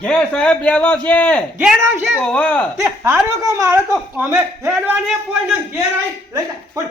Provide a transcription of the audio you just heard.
ઘેર સાહેબ લેવા છે. ઘેર આવશે? ઓહો. તે હારું કે મારે તો અમે હેડવાની કોઈ ને ઘેર આવી લઈ જા. પણ.